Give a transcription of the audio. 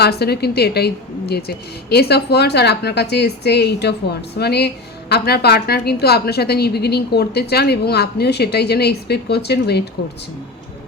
পার্সনও কিন্তু এটাই দিয়েছে, S of wands, আর আপনার কাছে এসছে eight of wands. মানে আপনার পার্টনার কিন্তু আপনার সাথে নিউ বিগিনিং করতে চান এবং আপনিও সেটাই যেন এক্সপেক্ট করছেন, ওয়েট করছেন।